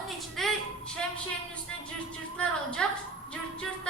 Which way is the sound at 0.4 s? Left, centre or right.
Centre.